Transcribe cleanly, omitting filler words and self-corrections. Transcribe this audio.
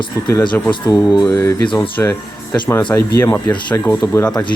Tyle, że po prostu wiedząc, że też mając IBM-a pierwszego, to były lata.